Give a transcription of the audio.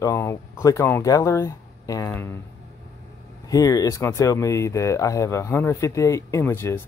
Click on gallery, and here it's going to tell me that I have 158 images.